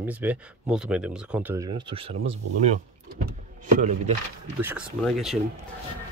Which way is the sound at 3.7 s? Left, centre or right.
Right.